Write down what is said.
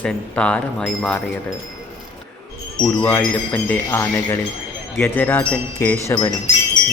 താരമായി മാറിയത്. ഗുരുവായൂരപ്പന്റെ ആനകളിൽ ഗജരാജൻ കേശവനും.